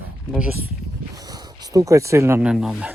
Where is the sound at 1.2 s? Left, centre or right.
Centre.